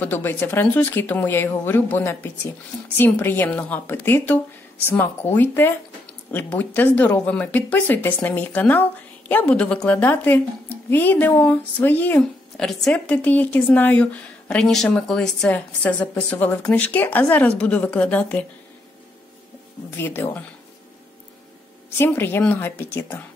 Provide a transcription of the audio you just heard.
Подобається французький, тому я й говорю bon appétit. Всім приємного апетиту, смакуйте і будьте здоровими. Підписуйтесь на мій канал, я буду викладати відео, свої рецепти, ті, які знаю. Раніше ми колись це все записували в книжки, а зараз буду викладати відео. Всім приємного апетиту!